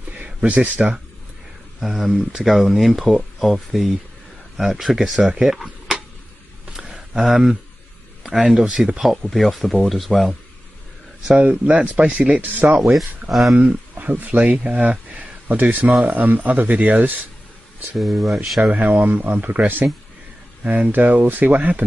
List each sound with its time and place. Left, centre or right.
0.5 s speech: right
1.8 s speech: centre
5.4 s a sound: centre
8.6 s speech: centre
9.2 s speech: centre
11.3 s speech: right
12.9 s speech: centre
13.6 s speech: right
17.9 s speech: centre
18.7 s speech: right
20.9 s speech: right